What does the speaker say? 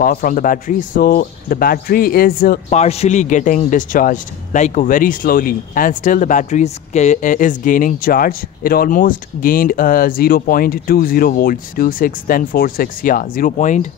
Power from the battery. So the battery is partially getting discharged, like very slowly, and still the battery is gaining charge. It almost gained 0.20 volts, 26 10 46, yeah, 0.